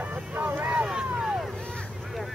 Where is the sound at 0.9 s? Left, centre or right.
Centre.